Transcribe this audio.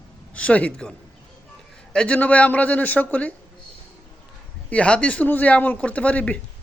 শহীদগণ। এই জন্য ভাই আমরা যেন সকলে এই হাদিস অনুযায়ী আমল করতে পারি।